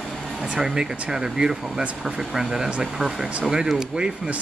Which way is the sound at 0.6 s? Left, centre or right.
Centre.